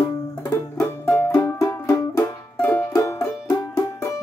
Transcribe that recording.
(no speech)